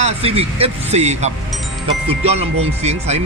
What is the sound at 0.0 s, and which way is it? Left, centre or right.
Speech, centre.